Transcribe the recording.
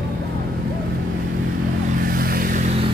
(no speech)